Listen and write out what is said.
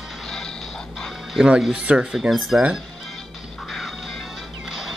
You can all use Surf against that.